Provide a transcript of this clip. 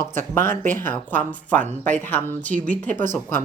ออกจากบ้านไปหาความฝันไปทำชีวิตให้ประสบความ